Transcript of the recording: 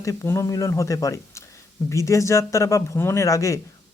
পুনর্মিলন হতে পারে। বিদেশ যাত্রা বা ভ্রমণের আগে।